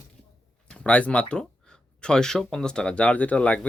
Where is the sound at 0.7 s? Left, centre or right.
Left.